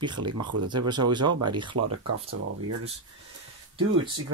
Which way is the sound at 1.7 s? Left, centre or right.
Right.